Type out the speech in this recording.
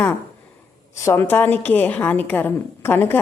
సొంతానికే హానికరం. కనుక.